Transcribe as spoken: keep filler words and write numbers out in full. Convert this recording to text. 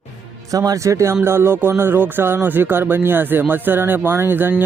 Smart city Ahmedabad લોકોનો રોગચાળાનો શિકાર બન્યા છે. મચ્છર અને પાણીજન્ય.